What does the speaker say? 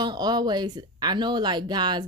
Don't always, I know like guys